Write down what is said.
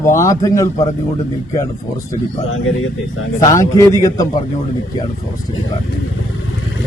വാദങ്ങൾ പറഞ്ഞുകൊണ്ട് നിൽക്കുകയാണ് ഫോറസ്റ്റ് ഡിപ്പാർട്ട്മെന്റ്. സാങ്കേതികത്വം പറഞ്ഞുകൊണ്ട് നിൽക്കുകയാണ് ഫോറസ്റ്റ് ഡിപ്പാർട്ട്മെന്റ്.